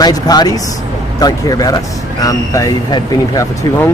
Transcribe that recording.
Major parties don't care about us. They had been in power for too long.